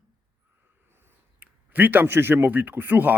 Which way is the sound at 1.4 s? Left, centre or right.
Right.